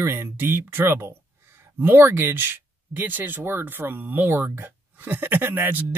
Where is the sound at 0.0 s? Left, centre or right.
Right.